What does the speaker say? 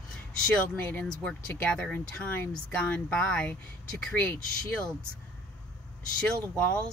Shieldmaidens worked together in times gone by to create shield walls